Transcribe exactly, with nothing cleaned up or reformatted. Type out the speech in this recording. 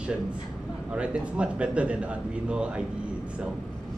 All right, that's much better than the Arduino I D E itself.